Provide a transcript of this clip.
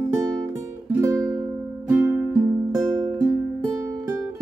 (no speech)